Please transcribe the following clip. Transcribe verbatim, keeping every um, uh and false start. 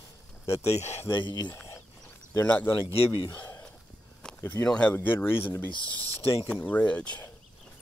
That they, they, they're not gonna give you if you don't have a good reason to be stinking rich.